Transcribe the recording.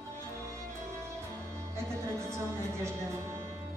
Это традиционная одежда.